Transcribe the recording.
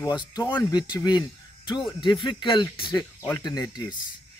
Was torn between two difficult alternatives.